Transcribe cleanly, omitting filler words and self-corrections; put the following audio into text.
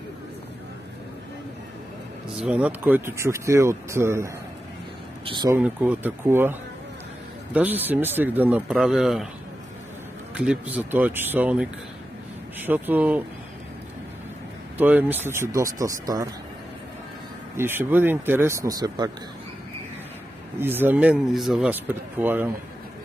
Звънът, който чухте от часовниковата кула. Даже си мислех да направя клип за този часовник, защото той е, мисля, че доста стар и ще бъде интересно все пак. И за мен, и за вас, предполагам.